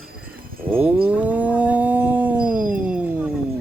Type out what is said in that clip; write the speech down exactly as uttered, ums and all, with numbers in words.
โอ้